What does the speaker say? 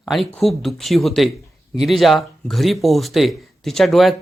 आणि खूप दुःखी होते. गिरिजा घरी पोहोचते. तिच्या डोळ्यात.